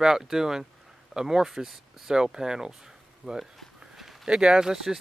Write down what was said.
About doing amorphous cell panels. But yeah, guys, that's just